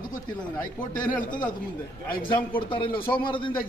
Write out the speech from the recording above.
ಅದು ಗೊತ್ತಿಲ್ಲ ನನಗೆ. ಹೈಕೋರ್ಟ್ ಏನು ಹೇಳ್ತದೆ ಅದು ಮುಂದೆ. ಆ ಎಕ್ಸಾಮ್ ಕೊಡ್ತಾರೆ ಇಲ್ಲ, ಸೋಮವಾರದಿಂದ.